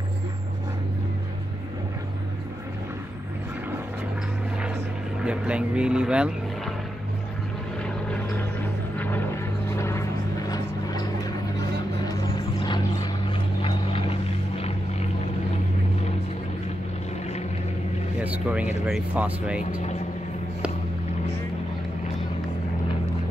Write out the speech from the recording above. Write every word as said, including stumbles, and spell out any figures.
They're playing really well. They're scoring at a very fast rate.